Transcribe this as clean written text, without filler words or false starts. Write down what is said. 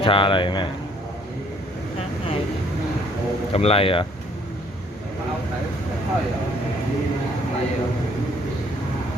ชาอะไรแม่ ค้าขาย กำไรเหรอ เอาไหนค่อยเหรอ อะไรเหรอ?